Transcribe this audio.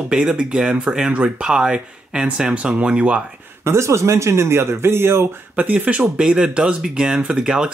Beta began for Android Pie and Samsung One UI. Now this was mentioned in the other video, but the official beta does begin for the Galaxy.